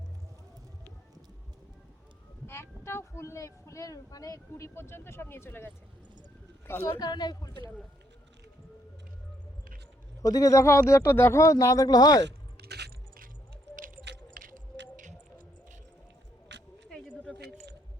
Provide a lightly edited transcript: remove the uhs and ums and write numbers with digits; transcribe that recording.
একটাও ফুল নেই, ফুলের মানে কুড়ি পর্যন্ত সব নিয়ে চলে গেছে। তোর কারণে আমি ফুল পেলাম না। ওদিকে দেখো, আর দু একটা দেখো, না দেখলে হয়। এই যে দুটো পেয়েছি।